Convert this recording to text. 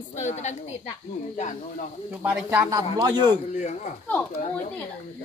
ស្ទើរទៅដឹងទៀតដាក់ ជួបានចានដាក់សម្លយើង អូមួយទៀត។